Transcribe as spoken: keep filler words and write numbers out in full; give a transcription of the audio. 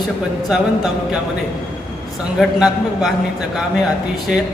पंचावन्न तालुक्यामध्ये संघटनात्मक बांधणीचं काम हे अतिशय.